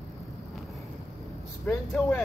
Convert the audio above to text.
Spin to win.